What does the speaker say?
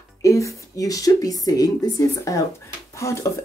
If you should be seeing, this is a part of